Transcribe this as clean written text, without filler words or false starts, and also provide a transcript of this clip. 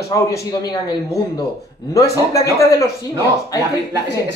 Dinosaurios y dominan el mundo. No es el planeta de los simios. No, es